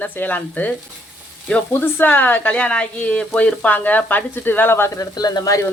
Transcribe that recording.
செய்யலான்ட்டு. இப்போ புதுசாக கல்யாணம் ஆகி போயிருப்பாங்க, படிச்சுட்டு வேலை பார்க்குற இடத்துல இந்த மாதிரி.